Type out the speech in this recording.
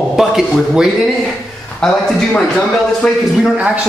Bucket with weight in it. I like to do my dumbbell this way because we don't actually